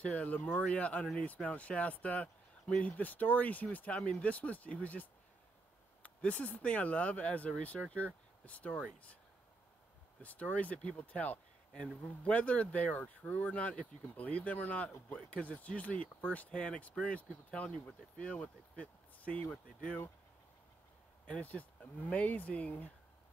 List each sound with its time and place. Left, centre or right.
0.0 s speech: left
6.0 s speech: left
10.2 s speech: left
21.3 s speech: left